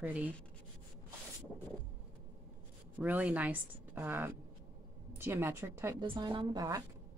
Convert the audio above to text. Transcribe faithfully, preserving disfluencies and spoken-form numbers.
Pretty. Really nice uh, geometric type design on the back.